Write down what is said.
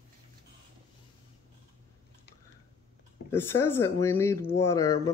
It says that we need water, but